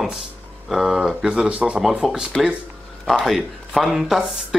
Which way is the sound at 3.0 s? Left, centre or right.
Centre.